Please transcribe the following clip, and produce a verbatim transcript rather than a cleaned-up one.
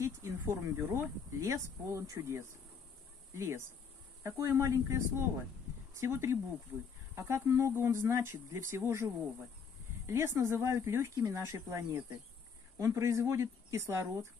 Сеть информбюро «Лес полон чудес». Лес. Такое маленькое слово, всего три буквы, а как много он значит для всего живого. Лес называют легкими нашей планеты. Он производит кислород,